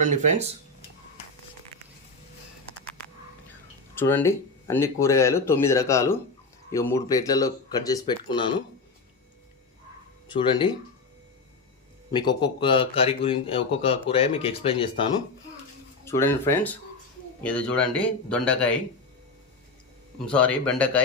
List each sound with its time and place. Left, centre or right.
0.0 s speech: right
3.9 s speech: centre
10.2 s speech: centre
12.1 s speech: centre
20.2 s speech: centre